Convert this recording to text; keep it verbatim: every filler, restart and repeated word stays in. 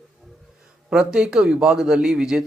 ಪ್ರತ್ಯೇಕ ವಿಭಾಗದಲ್ಲಿ ವಿಜೇತ.